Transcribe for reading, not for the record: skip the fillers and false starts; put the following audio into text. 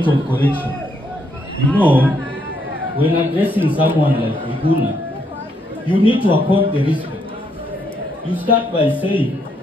Of correction. You know, when addressing someone like Miguna, you need to accord the respect. You start by saying,